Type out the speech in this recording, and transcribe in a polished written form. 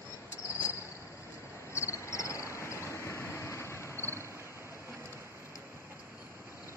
(no speech)